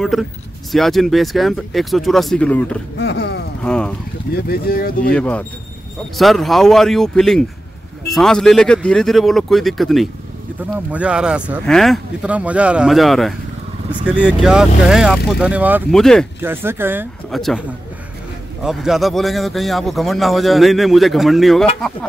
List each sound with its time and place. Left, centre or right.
0.1 s a man's voice: centre
3.0 s speech: left
3.6 s a man's voice: centre
4.3 s speech: left
5.1 s a man's voice: centre
16.3 s a man's voice: centre